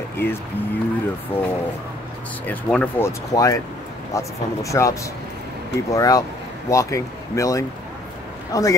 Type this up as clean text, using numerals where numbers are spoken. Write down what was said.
Is beautiful. It's wonderful. It's quiet. Lots of fun little shops. People are out walking, milling. I don't think